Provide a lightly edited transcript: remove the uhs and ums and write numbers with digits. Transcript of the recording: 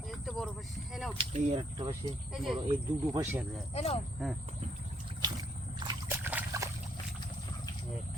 একটা বড় পাশে, এই নাও। এই আর একটা পাশে বড়, এই দুটো পাশে এক জায়গায়। এই নাও। হ্যাঁ।